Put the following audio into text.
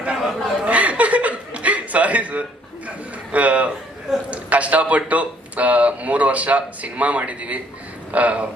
Sorry sir. ಕಷ್ಟಪಟ್ಟು 3 ವರ್ಷ cinema ಮಾಡಿದ್ದೀವಿ.